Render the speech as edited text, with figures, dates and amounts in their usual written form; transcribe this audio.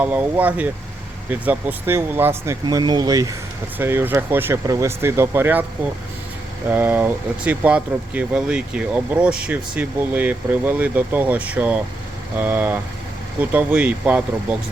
Уваги, підзапустив власник минулий, це і вже хоче привести до порядку. Ці патрубки великі, оброщі всі були, привели до того, що кутовий патрубок.